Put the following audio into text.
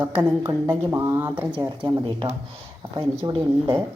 ഇതൊക്കെ നിങ്ങൾക്കുണ്ടെങ്കിൽ മാത്രം ചേർത്താൽ മതി കേട്ടോ. അപ്പോൾ എനിക്കിവിടെ ഉണ്ട്.